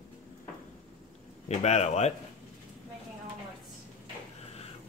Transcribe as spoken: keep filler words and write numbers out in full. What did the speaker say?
You're bad at what? Making omelets.